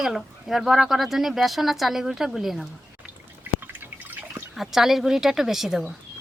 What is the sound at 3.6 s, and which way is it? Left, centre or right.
Drip, right.